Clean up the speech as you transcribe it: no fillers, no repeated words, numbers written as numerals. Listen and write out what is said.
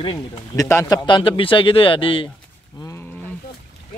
Ditancap-tancap bisa gitu ya di.